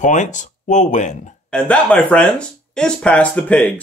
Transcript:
points will win. And that, my friends, is Pass the Pigs.